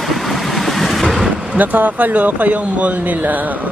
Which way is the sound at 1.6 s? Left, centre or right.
Right.